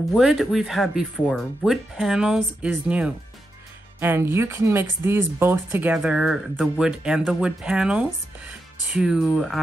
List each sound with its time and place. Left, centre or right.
0.1 s speech: centre